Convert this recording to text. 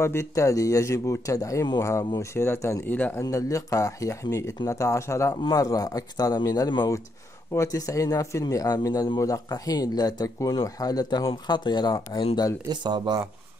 وبالتالي يجب تدعيمها، مشيرة إلى أن اللقاح يحمي 12 مرة أكثر من الموت، و90% من الملقحين لا تكون حالتهم خطيرة عند الإصابة.